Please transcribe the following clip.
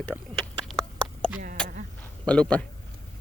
อย่า ไปลูกไป